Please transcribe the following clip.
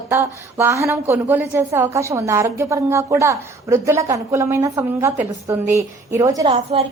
కొత్త వాహనం కొనుగోలు చేసే అవకాశం ఉంది. ఆరోగ్యపరంగా కూడా వృద్ధులకు అనుకూలమైన సమయంగా తెలుస్తుంది. ఈ రోజు రాశివారి.